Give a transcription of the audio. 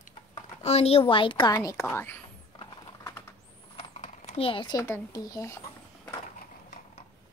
और ये white car एक और, ये ऐसे बनती है।